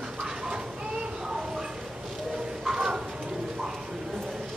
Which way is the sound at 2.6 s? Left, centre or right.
Centre.